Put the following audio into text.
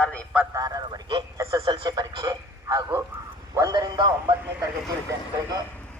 2026ರವರೆಗೆ SSLC ಪರೀಕ್ಷೆ ಹಾಗೂ 1ರಿಂದ 9ನೇ ತರಗತಿ ವಿದ್ಯಾರ್ಥಿಗಳಿಗೆ.